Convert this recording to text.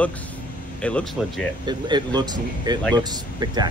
It looks legit. It looks spectacular.